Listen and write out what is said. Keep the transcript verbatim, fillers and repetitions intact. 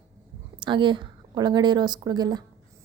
ಹಾಗೆ ಒಳಗಡೆ ಇರೋ ಹಸುಗಳಿಗೆಲ್ಲ.